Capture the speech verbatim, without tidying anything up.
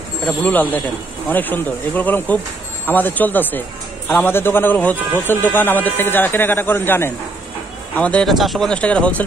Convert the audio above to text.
এটা ব্লু লাল দেখেন অনেক সুন্দর। এগুলো কলম খুব আমাদের চলতেছে। আর আমাদের দোকানে হোলসেল দোকান, আমাদের থেকে যারা কেনাকাটা করেন জানেন, আমাদের এটা চারশো পঞ্চাশ টাকার হোলসেল।